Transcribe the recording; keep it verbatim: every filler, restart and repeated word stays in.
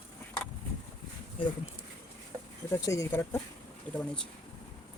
এরকম। এটা হচ্ছে এই কালারটা, এটা বানিয়েছি।